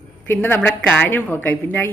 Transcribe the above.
പിന്നെ നമ്മുടെ കാര്യം പോക്കായി. പിന്നെ.